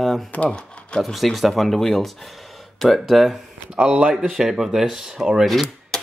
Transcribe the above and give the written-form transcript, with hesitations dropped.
Well, got some sticky stuff on the wheels, but I like the shape of this already.